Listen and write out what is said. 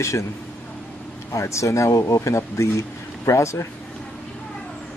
Alright, so now we'll open up the browser.